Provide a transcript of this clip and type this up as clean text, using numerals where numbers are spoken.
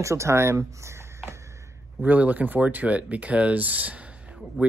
Time. Really looking forward to it because we